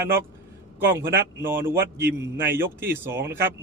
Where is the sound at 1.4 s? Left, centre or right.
Centre.